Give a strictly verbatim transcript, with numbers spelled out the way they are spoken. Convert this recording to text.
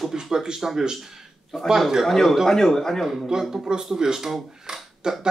Kupić po jakichś tam, wiesz, To anioły, anioły, partiach, ale to, anioły, anioły. To po prostu, wiesz, no, ta,